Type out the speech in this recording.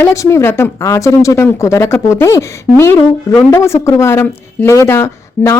వరలక్ష్మి వ్రతం ఆచరించటం కుదరకపోతే మీరు రెండవ శుక్రవారం లేదా